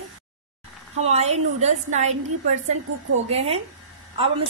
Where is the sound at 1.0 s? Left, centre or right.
Centre.